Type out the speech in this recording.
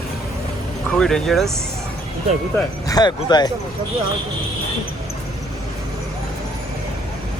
খুবই ডেঞ্জারাস। কোথায় কোথায়? হ্যাঁ, কোথায়?